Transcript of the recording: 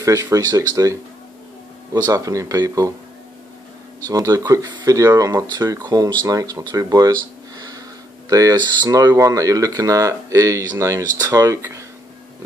Fish 360. What's happening, people? So I want to do a quick video on my two corn snakes, my two boys. The snow one that you're looking at, his name is Toke.